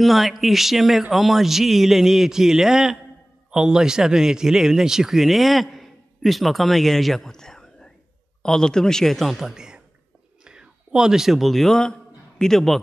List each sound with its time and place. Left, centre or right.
0.0 s a man's voice: centre